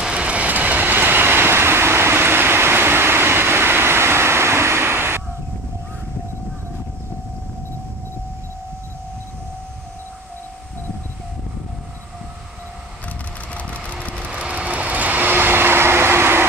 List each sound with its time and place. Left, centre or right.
0.0 s vehicle: centre; by 5.2 s right
13.6 s vehicle: left
14.1 s vehicle: centre; by 16.4 s right